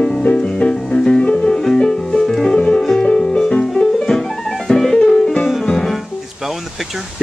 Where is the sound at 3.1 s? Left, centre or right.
Centre.